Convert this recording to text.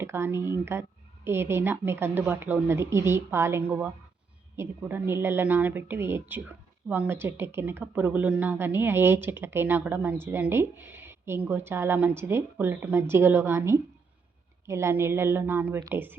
కానీ ఇంకా ఏదైనా మీకు అందుబాటులో ఉన్నది. ఇది పాలెంగువ, ఇది కూడా నీళ్ళల్లో నానబెట్టి వేయచ్చు. వంగ చెట్టు ఎక్కినాక పురుగులున్నా కానీ ఏ చెట్లకైనా కూడా మంచిదండి. ఇంగువ చాలా మంచిది. పుల్లటి మజ్జిగలో కానీ ఇలా నీళ్ళల్లో నానబెట్టేసి.